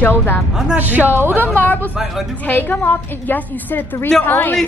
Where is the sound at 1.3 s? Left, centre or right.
Left.